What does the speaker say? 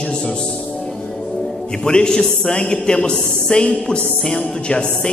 Jesus. E por este sangue temos 100% de aceitação.